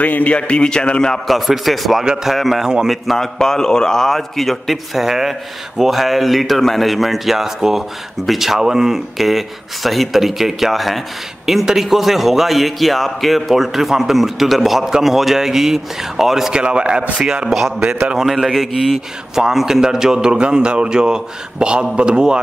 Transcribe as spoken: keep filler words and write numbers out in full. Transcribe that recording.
India TV channel में आपका फिर से स्वागत है। मैं हूं अमित नागपाल और आज की जो टिप्स है वो है लीटर मैनेजमेंट या इसको बिछावन के सही तरीके क्या हैं। इन तरीकों से होगा ये कि आपके पोल्ट्री फार्म पे मृत्यु दर बहुत कम हो जाएगी और इसके अलावा F C R बहुत बेहतर होने लगेगी। फार्म के अंदर जो दुर्गंध और जो बहुत बदबू आ